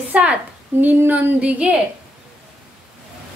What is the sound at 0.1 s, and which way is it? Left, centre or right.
A woman's voice, right.